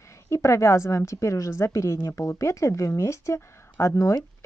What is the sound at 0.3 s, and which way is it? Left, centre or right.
Speech, left.